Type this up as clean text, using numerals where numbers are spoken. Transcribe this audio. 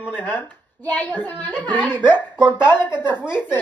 Manejar. Ya yo sé manejar. Ve, contale que te fuiste.